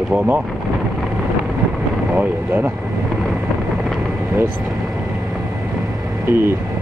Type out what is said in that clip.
Czerwono. O, jeden. Jest. I